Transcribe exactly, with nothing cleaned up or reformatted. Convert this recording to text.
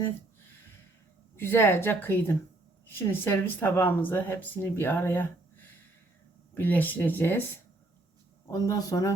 Güzelce kıydım. Şimdi servis tabağımızı hepsini bir araya birleştireceğiz. Ondan sonra.